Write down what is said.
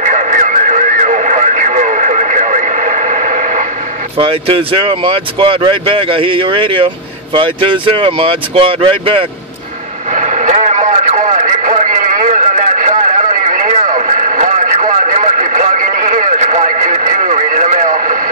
Copy on this radio, 520 Southern Cali. 520 Mod Squad right back. I hear your radio. 520 Mod Squad right back. Damn, Mod Squad, they plugging your ears on that side. I don't even hear them. Mod Squad, they must be plugging your ears. 522, reading the mail.